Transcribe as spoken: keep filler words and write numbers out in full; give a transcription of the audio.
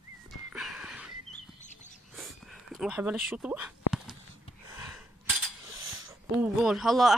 راح أبلش شوطه وجول. هلا.